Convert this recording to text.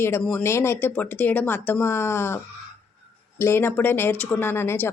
నేనైతే పొట్టు తీయడం అత్తమ్మ లేనప్పుడే నేర్చుకున్నాననే.